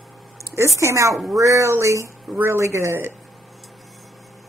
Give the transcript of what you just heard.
This came out really, really good.